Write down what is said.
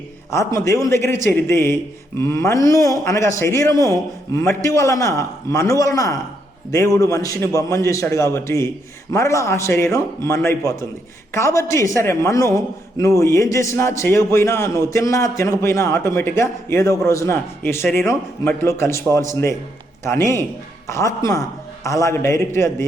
ఆత్మ దేవుని దగ్గరికి చేరిద్ది. మన్ను అనగా శరీరము మట్టి వలన, మన్ను వలన దేవుడు మనిషిని బొమ్మను చేశాడు కాబట్టి మరలా ఆ శరీరం మన్ను అయిపోతుంది. కాబట్టి సరే, మన్ను నువ్వు ఏం చేసినా చేయకపోయినా, నువ్వు తిన్నా తినకపోయినా ఆటోమేటిక్గా ఏదో ఒక రోజున ఈ శరీరం మట్టిలో కలిసిపోవాల్సిందే. కానీ ఆత్మ అలాగ డైరెక్ట్గా.